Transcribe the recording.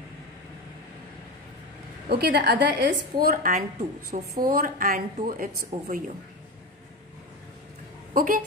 Okay, the other is 4 and 2. So 4 and 2, it's over here. Okay.